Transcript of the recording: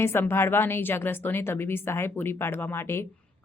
સંભાળવા અને ઇજાગ્રસ્તોને તબીબી સહાય પૂરી પાડવા માટે.